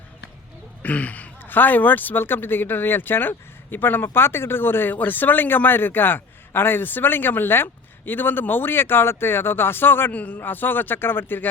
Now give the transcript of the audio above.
Hi words, welcome to the guitar real channel. இப்போ நம்ம பார்த்துக்கிட்டு இருக்க ஒரு சிவலிங்கம் மாதிரி இருக்கா? ஆனால் இது சிவலிங்கம் இல்லை. இது வந்து மௌரிய காலத்து, அதாவது அசோக சக்கரவர்த்தி இருக்கார்.